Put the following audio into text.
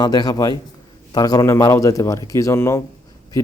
দেখা পায়, তার কারণে মারাও যেতে পারে। কী জন্য?